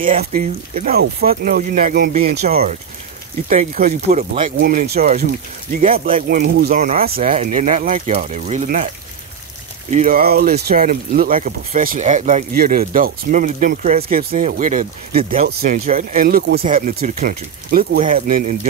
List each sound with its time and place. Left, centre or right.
0.0 s speech: right
9.8 s speech: right